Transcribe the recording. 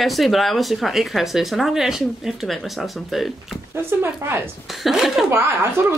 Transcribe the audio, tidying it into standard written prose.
KFC, but I obviously can't eat KFC, so now I'm gonna actually have to make myself some food. That's in my fries. I don't know why. I thought it was